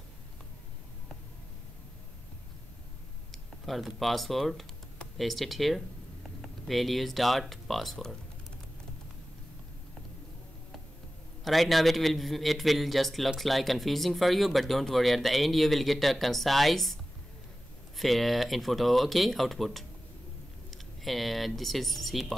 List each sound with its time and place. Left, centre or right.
3.3 s speech: centre
11.4 s speech: centre